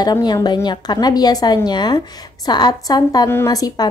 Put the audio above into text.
Garam yang banyak, karena biasanya saat santan masih panas.